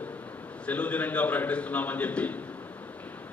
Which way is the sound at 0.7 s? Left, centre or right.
Centre.